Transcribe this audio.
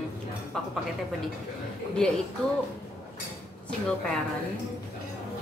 Aku pakai teh pedih. Dia itu single parent.